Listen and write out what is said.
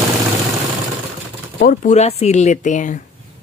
और पूरा सील लेते हैं।